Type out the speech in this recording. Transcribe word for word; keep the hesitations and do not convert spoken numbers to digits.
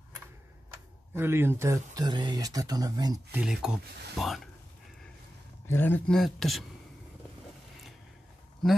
Öljyn täyttöreiästä tuonne venttiilikoppaan. Siellä nyt näyttäisi.